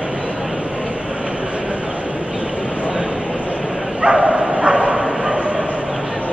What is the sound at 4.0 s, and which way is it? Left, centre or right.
Bow-wow, right.